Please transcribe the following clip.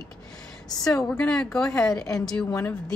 So we're gonna go ahead and do one of